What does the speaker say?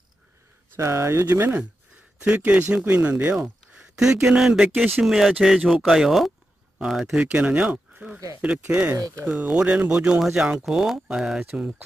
자, 요즘에는 들깨 심고 있는데요. 들깨는 몇 개 심어야 제일 좋을까요? 아, 들깨는요. 두 개. 이렇게 네 개. 올해는 모종하지 않고 좀.